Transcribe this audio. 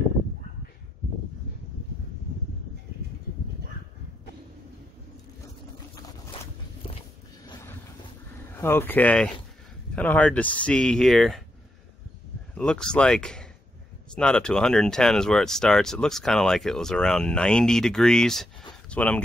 Okay, kind of hard to see here. It looks like it's not up to 110 is where it starts. It looks kind of like it was around 90 degrees. That's what I'm